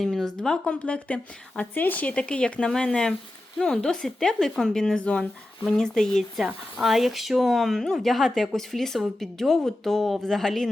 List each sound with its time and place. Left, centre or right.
0.0 s speech: centre; by 1.6 s left
1.7 s speech: left
2.1 s speech: left; by 4.8 s centre
4.9 s speech: left
5.6 s speech: centre
6.8 s speech: centre